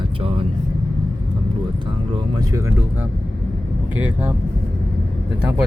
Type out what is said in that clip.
จร ตำรวจทางหลวงมาช่วยกันดูครับ โอเคครับ เดินทางปลอด